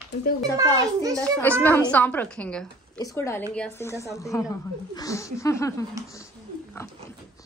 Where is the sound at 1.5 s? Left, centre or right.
Centre.